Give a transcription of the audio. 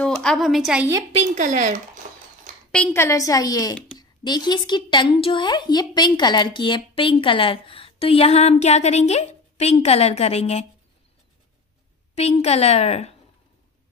तो अब हमें चाहिए pink colour, pink colour चाहिए। देखिए इसकी टंग जो है ये पिंक कलर की है, पिंक कलर। तो यहाँ हम क्या करेंगे, पिंक कलर करेंगे, पिंक कलर।